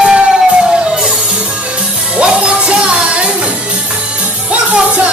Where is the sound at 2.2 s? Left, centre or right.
Right.